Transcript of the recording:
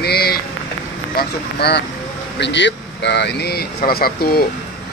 Ini Bang Sukma Ringgit. Nah, ini salah satu.